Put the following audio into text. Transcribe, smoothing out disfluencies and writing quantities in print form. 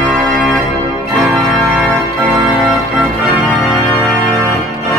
(no speech)